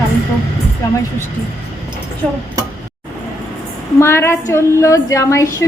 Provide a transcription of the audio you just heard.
কাল তো জামাই ষষ্ঠী, চলো। মারা চললো জামাই।